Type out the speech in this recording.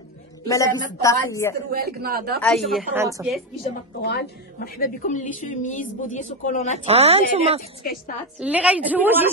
ملابس الداخلية. سروال قناضه. اي، هانتم. pièces، بيجامه طوال. مرحبا بكم، les chemises، بوديات وكولونات. هانتوما. تحت كاشطات. اللي غيتزوج.